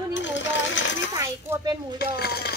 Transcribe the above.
นี่หมูยอนะไม่ใส่กลัวเป็นหมูยอนะ